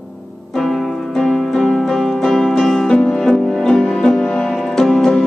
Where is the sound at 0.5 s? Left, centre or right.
Centre.